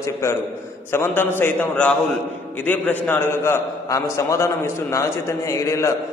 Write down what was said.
చెప్పాడు. సమంతను సైతం రాహుల్ ఇదే ప్రశ్న అడగగా ఆమె సమాధానం ఇస్తూ నాగచైతన్య 7 ఏళ్ల.